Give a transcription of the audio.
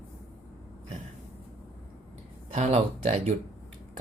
ถ้าเราจะหยุด